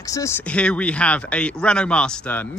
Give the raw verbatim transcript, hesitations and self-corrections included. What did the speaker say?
Here we have a Renault Master.